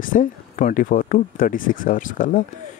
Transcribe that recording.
24 to 36 hours కల్లా.